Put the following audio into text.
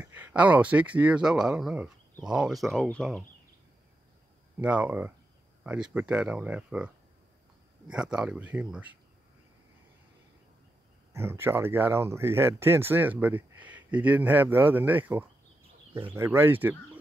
I don't know, 60 years old. I don't know. Long, it's an old song. No, I just put that on there for, I thought it was humorous. You know, Charlie got on, he had 10 cents, but he didn't have the other nickel. They raised it.